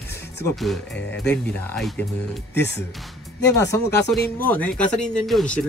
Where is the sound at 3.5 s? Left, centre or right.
Centre.